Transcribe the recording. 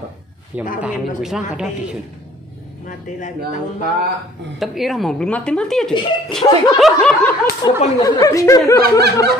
Ya Tarmin gue langka dadi, Sun. Mati lagi tahun baru. Tapi irah mau belum mati-mati ya, Cun. Gua paling nggak sudah pingin.